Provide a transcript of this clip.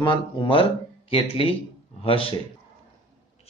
ઉંમર કેટલી હશે?